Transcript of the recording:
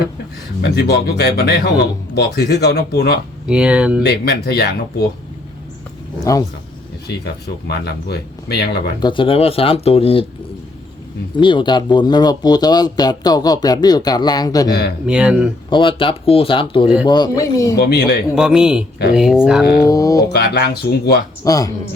มันสิบอกอยู่ไกลปานใดเฮาก็บอกถือคือเก่าเนาะปูเนาะ แม่น เลขแม่นทะอย่างเนาะปู เอ้า ครับ FC ครับสุขหมานลำด้วย ไม่ยังละบัด ก็แสดงว่าสามตัวนี้มีโอกาสบนแม่นว่าปูแต่ว่า8998มีโอกาสล่างตัวนี้ เออ แม่น เพราะว่าจับคู่สามตัวนี่บ่ ไม่มี บ่มีเลย บ่มี ครับ เลขสาม โอ้ โอกาสล่างสูงกว่า อ่า